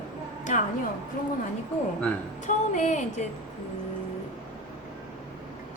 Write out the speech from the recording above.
아, 아니요. 그런 건 아니고 네. 처음에 이제 그.